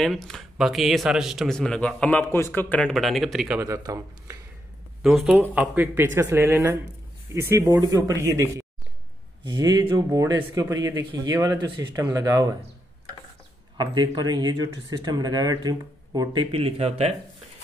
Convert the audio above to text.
बाकी ये सारा सिस्टम इसमें लगा। अब मैं आपको इसका करंट बढ़ाने का तरीका बताता हूँ। दोस्तों आपको एक पेचकस ले लेना है। इसी बोर्ड के ऊपर ये देखिए, ये जो बोर्ड है इसके ऊपर ये देखिए ये वाला जो सिस्टम लगा हुआ है, आप देख पा रहे हैं, ये जो सिस्टम लगा हुआ है ट्रिप OTP लिखा होता है।